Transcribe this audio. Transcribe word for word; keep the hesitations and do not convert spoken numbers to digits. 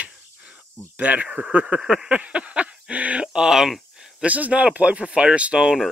better. um, this is not a plug for Firestone or